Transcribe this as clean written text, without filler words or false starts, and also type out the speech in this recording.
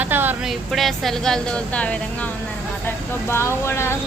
వాతావరణం ఇప్పుడే చలిగాలి తోలుతూ ఆ విధంగా ఉందన్నమాట. ఇంకా బావ కూడా.